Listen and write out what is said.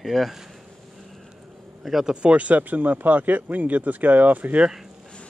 Yeah. I got the forceps in my pocket. We can get this guy off of here.